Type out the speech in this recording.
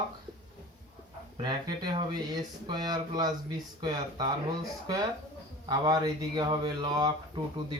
ব্র্যাকেটে হবে a square plus b square তার হোল স্কোয়ার, আবার এদিকে হবে log two to the.